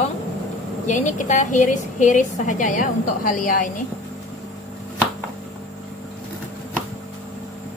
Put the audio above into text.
Ya, ini kita hiris-hiris saja ya untuk halia ini.